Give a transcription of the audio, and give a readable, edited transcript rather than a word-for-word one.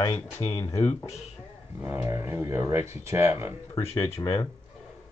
19 Hoops. All right, here we go. Rexy Chapman. Appreciate you, man.